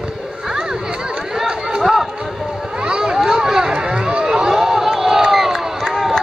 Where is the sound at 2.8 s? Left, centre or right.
Right.